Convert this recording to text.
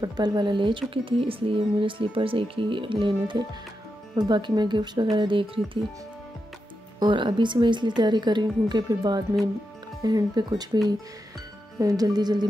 Purple वाला ले चुकी थी, इसलिए मुझे स्लीपर्स एक ही लेने थे और बाकी मैं गिफ्ट्स वगैरह देख रही थी। और अभी से मैं इसलिए तैयारी कर रही हूँ क्योंकि फिर बाद में एंड पे कुछ भी जल्दी जल्दी।